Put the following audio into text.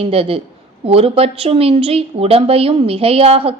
ஒரு பற்றுமின்றி உடம்பையும் மிகையாகக்.